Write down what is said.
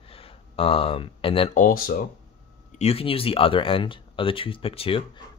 And then also, you can use the other end of the toothpick too.